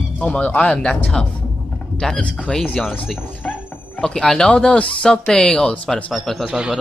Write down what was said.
Oh my, I am that tough. That is crazy, honestly. Okay, I know there's something. Oh, spider, spider, spider, spider, spider, spider.